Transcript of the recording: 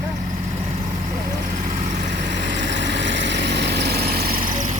(no speech)